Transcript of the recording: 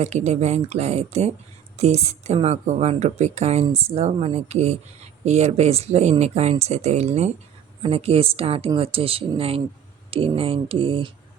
కిడ్డే బ్యాంక్లో అయితే తీస్తే మాకు 1 రూపీ కాయిన్స్లో మనకి ఇయర్ బేస్లో ఎన్ని కాయిన్స్ అయితే వెళ్ళినాయి. మనకి స్టార్టింగ్ వచ్చేసి 1990.